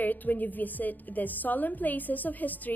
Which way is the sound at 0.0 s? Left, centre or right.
Left.